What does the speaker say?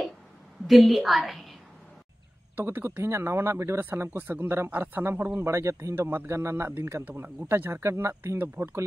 दिल्ली आ रहे हैं। ᱛᱚ ᱜᱟᱛᱮ ᱠᱚ, ᱛᱮᱦᱮᱧᱟᱜ ᱱᱟᱣᱟᱱᱟᱜ ᱵᱷᱤᱰᱤᱭᱳ ᱨᱮ ᱥᱟᱱᱟᱢ ᱠᱚ ᱥᱟᱹᱜᱩᱱ ᱫᱟᱨᱟᱢ᱾ ᱟᱨ ᱥᱟᱱᱟᱢ ᱦᱚᱲ ᱵᱚᱱ ᱵᱟᱲᱟᱭ ᱜᱮᱭᱟ, ᱛᱮᱦᱮᱧ ᱫᱚ ᱢᱟᱛᱜᱟᱱᱟ ᱨᱮᱱᱟᱜ ᱫᱤᱱ ᱠᱟᱱ ᱛᱟᱵᱚᱱᱟ᱾ ᱜᱚᱴᱟ ᱡᱷᱟᱲᱠᱷᱚᱸᱰ ᱨᱮᱱᱟᱜ ᱛᱮᱦᱮᱧ ᱫᱚ ᱵᱷᱳᱴ ᱠᱚ